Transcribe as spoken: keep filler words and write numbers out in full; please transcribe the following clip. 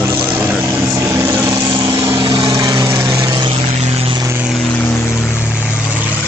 Abajur reconhecimento.